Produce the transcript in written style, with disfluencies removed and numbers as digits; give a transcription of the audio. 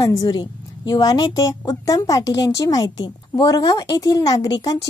मंजुरी. युवा नेते उत्तम पाटील यांची माहिती. बोरगाव येथील नागरिकांची.